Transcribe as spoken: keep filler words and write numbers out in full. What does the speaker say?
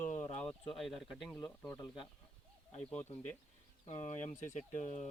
రావచ్చు, ఐదారు కటింగ్లు టోటల్గా అయిపోతుంది. MC set.